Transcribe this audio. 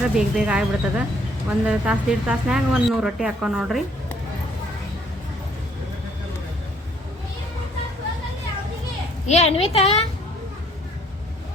ಬೇಗ ಬೇಗ ಆಗಿಬಿಡ್ತದೆ. ಒಂದು ತಾಸು 1.5 ತಾಸ್ನ್ಯಾಗ ಒಂದು 100 ರೊಟ್ಟಿ ಹಾಕೋ ನೋಡ್ರಿ. ಏ ಅನ್ವಿತಾ.